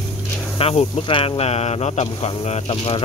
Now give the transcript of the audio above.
Hao hụt mức rang là nó tầm khoảng tầm.